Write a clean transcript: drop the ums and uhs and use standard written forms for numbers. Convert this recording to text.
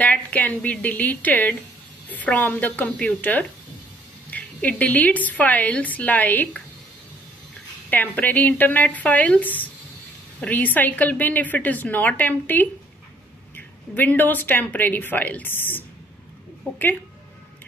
That can be deleted from the computer. It deletes files like temporary internet files, recycle bin if it is not empty, Windows temporary files. Okay.